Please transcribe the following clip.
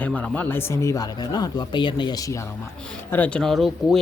မှာတော့မှ live ဆင်းပေးပါတယ်ဗျနော်သူကပိတ်ရက်2ရက်ရှိတာတော့မှအဲ့တော့ကျွန်တော်တို့